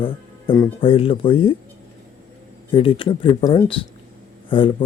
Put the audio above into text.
நம்ம ஃபைலில் போய் எடிட்டில் ப்ரிஃபரன்ஸ், அதில்.